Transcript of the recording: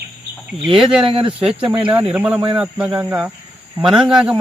ఏదైనా కానీ స్వేచ్ఛమైన నిర్మలమైన ఆత్మకంగా మనం కాక.